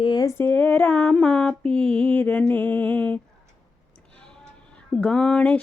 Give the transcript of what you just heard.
દેજે રામા પીરને. ગણેશ.